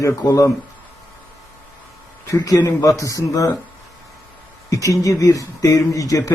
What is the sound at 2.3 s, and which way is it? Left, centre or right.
Speech, left.